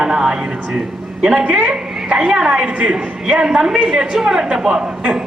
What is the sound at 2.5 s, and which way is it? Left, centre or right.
Speech, right.